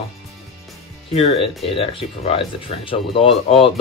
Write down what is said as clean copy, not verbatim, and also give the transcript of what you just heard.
Here it actually provides the tarantula with all